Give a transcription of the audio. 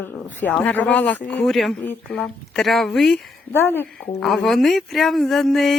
фіалка Нарвала курям розцвітла. трави, Далі кури. а вони прям за нею.